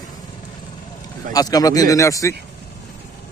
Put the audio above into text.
আজকে আমরা তিনজনে আসছি।